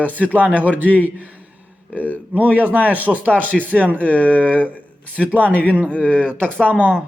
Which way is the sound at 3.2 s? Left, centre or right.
Left.